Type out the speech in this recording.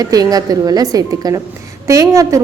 தேங்காய் துருவலை சேர்த்துக்கணும். தேங்காய்.